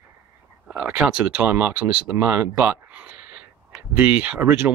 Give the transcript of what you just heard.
I can't see the time marks on this at the moment, but the original